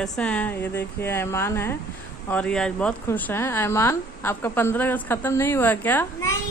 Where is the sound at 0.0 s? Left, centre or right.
Centre.